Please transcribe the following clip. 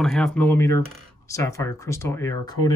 1.5 millimeter sapphire crystal AR coating.